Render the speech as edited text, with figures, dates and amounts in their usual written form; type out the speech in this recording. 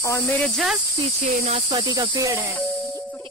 और मेरे जस्ट पीछे नाशपाती का पेड़ है।